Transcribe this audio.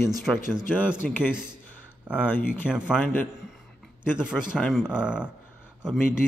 Instructions just in case you can't find it. This is the first time of me